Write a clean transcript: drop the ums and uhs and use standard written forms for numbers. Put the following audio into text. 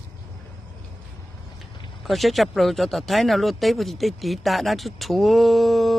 Kho siab tshaj plaws, cov tom Thaib no luaj teb puag tim tej tid tas dab rhuv rhuv.